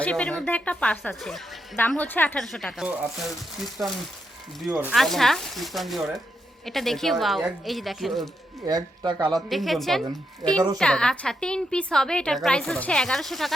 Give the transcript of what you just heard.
শেপের মধ্যে একটা পার্স আছে, দাম হচ্ছে 1800 টাকা। তো আপনার ক্রিস্টান ডিওর। আচ্ছা। ক্রিস্টান ডিওরের। এটা দেখি, ওয়াও, এই যে দেখেন। একটা কালার তিনজন দেখেছেন? পাবেন। তিনটা। 1100 টাকা। আচ্ছা, তিন পিস হবে। এটার প্রাইস হচ্ছে 1100 টাকা।